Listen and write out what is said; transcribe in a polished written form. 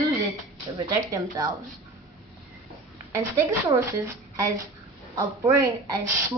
Use it to protect themselves. And Stegosauruses has a brain as